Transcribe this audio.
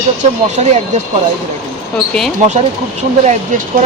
এটা হচ্ছে মশারি অ্যাডজাস্ট করা, এই যে দেখেন। ওকে। মশারি খুব সুন্দর অ্যাডজাস্ট করা।